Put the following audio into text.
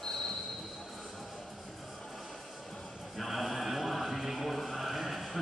Now on mat 1, Jamie Morton.